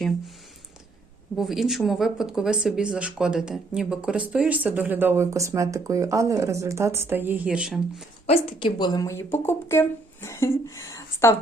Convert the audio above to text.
Бо в іншому випадку ви собі зашкодите. Ніби користуєшся доглядовою косметикою, але результат стає гіршим. Ось такі були мої покупки. Ставте